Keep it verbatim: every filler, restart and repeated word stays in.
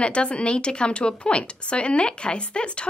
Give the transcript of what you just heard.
It doesn't need to come to a point. So in that case, that's totally